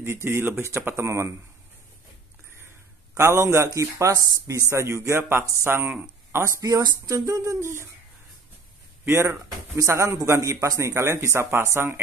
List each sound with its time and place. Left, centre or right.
0.0 s speech: right
3.2 s speech: right
6.6 s speech: right
7.2 s speech: right
9.0 s speech: right